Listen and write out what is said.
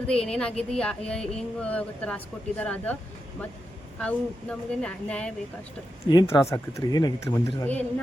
ಏನೇನಾಗಿದೆ, ಹೆಂಗೆ ತ್ರಾಸ ಕೊಟ್ಟಿದಾರ ಅದು, ಮತ್ತು ಅವು ನಮಗೆ ನ್ಯಾಯ ಬೇಕಷ್ಟು. ಏನು ತ್ರಾಸ ಆಗ್ತೈತ್ರಿ? ಏನಾಗಿತ್ತು ರೀ ಮಂದಿರದಾಗ? ಏನು?